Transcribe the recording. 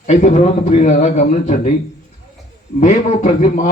అయితే ప్రభుత్వ ప్రియులారా గమనించండి, మేము ప్రతి